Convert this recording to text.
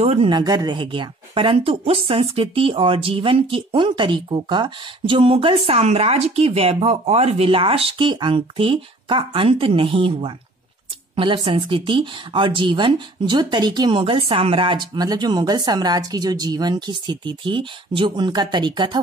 नगर रह गया, परंतु उस संस्कृति और जीवन के उन तरीकों का जो मुगल साम्राज्य के वैभव और विलास के अंग थे का अंत नहीं हुआ। मतलब संस्कृति और जीवन जो तरीके मुगल साम्राज्य, मतलब जो मुगल साम्राज्य की जो जीवन की स्थिति थी, जो उनका तरीका था।